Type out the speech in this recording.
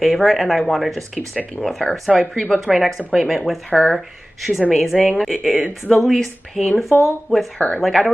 Favorite, and I want to just keep sticking with her. So I pre-booked my next appointment with her. She's amazing. It's the least painful with her. Like, I don't